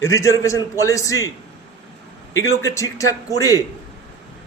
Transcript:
Reservation policy, এগুলোকে ঠিকঠাক করে।